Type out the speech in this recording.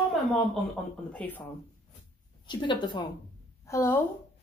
Call my mom on the payphone. She picked up the phone. Hello?